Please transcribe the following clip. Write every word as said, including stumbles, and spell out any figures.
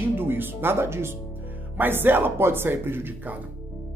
Isso, nada disso. Mas ela pode sair prejudicada.